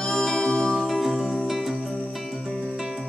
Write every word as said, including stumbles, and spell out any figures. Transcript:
(no speech)